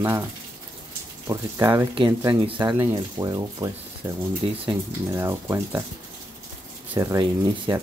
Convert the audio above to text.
Nada, porque cada vez que entran y salen el juego, pues según dicen, me he dado cuenta, se reinicia.